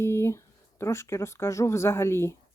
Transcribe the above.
І трошки розкажу взагалі.